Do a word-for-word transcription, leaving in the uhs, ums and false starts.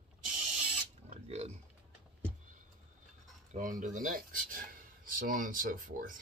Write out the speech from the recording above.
We're good. Going to the next, so on and so forth.